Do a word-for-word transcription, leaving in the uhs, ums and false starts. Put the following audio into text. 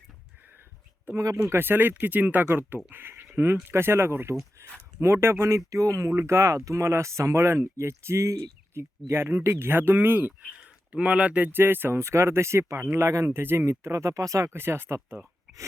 तर मग आपण कशाला इतकी चिंता करतो? हं? कशाला करतो? मोठ्यापणी तो मुलगा तुम्हाला सांभाळन याची गॅरंटी घ्या तुम्ही. तुम्हाला त्याचे संस्कार तसे पाडणं लागन, त्याचे मित्र तपासा कसे असतात तर.